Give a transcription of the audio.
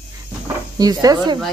¿Y usted se?